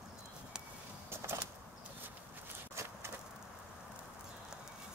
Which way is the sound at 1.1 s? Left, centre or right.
Right.